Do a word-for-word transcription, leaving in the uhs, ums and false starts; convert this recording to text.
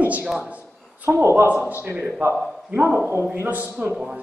味違うんです。そのおばあさんにしてみれば、今のコンビニのスプーンと同じ。